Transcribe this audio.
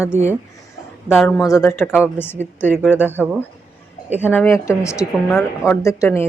দিয়ে দারুণ মজাদার একটা কাবাব রেসিপি তৈরি করে দেখাবো। এখানে আমি একটা মিষ্টি কুমড়ার অর্ধেকটা নিয়ে।